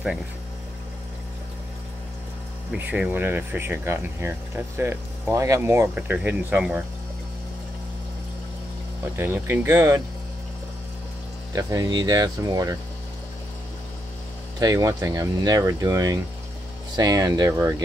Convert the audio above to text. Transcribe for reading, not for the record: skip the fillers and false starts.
Things. Let me show you what other fish I got in here. That's it. Well, I got more, but they're hidden somewhere. But they're looking good. Definitely need to add some water. Tell you one thing, I'm never doing sand ever again.